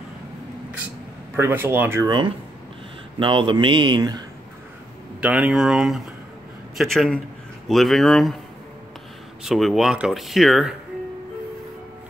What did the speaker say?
Pretty much a laundry room. Now the main dining room, kitchen, living room. So we walk out here.